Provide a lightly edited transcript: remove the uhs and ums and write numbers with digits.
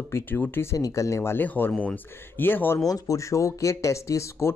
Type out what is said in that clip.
Pituitary से निकलने वाले हार्मोन्स। ये हार्मोन्स पुरुषों के टेस्टिस को